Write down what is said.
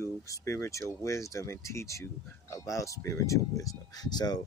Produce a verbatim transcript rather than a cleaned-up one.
Spiritual wisdom and teach you about spiritual wisdom. So.